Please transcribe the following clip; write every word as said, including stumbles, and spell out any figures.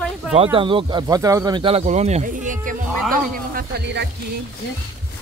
Faltan dos, falta la otra mitad de la colonia. ¿Y en qué momento vinimos a salir aquí?